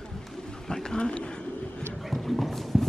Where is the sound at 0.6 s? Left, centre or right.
Centre.